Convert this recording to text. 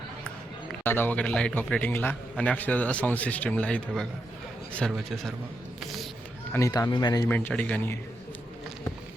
दादा वगैरे लाईट ऑपरेटिंगला आणि अक्षरदादा साऊंड सिस्टीमला इथे बघा सर्वचे सर्व. आणि इथं आम्ही मॅनेजमेंटच्या ठिकाणी आहे.